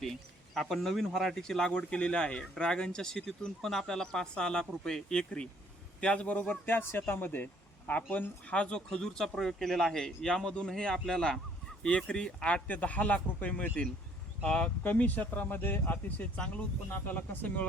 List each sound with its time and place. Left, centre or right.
0.0 s a man's voice: centre
6.5 s a man's voice: left
8.4 s speech: centre
12.6 s speech: left
14.8 s speech: left